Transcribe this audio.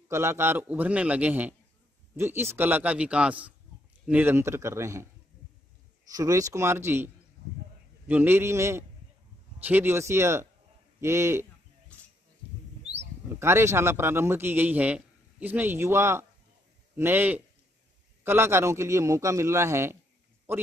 कलाकार उभरने लगे हैं जो इस कला का विकास निरंतर कर रहे हैं। सुरेश कुमार जी, जो नेरी में 6 दिवसीय ये कार्यशाला प्रारंभ की गई है, इसमें युवा नए कलाकारों के लिए मौका मिल रहा है। और।